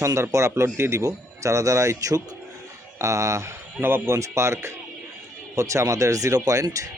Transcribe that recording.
সন্ধ্যার পর আপলোড দিয়ে দিব। যারা যারা ইচ্ছুক, নবাবগঞ্জ পার্ক হচ্ছে আমাদের 0 পয়েন্ট।